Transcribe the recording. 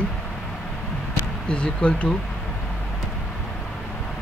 Is equal to.